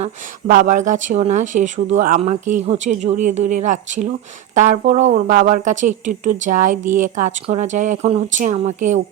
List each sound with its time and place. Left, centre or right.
0.0 s speech: right